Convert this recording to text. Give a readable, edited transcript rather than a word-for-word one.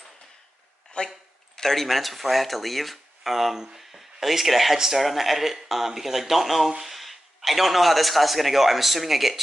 Like 30 minutes before I have to leave. At least get a head start on the edit, because I don't know how this class is gonna go. I'm assuming I get